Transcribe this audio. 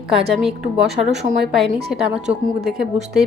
কাজ, আমি একটু বসারও সময় পাইনি, সেটা আমার চোখ মুখ দেখে বুঝতেই।